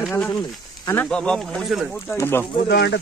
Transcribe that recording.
అన్న.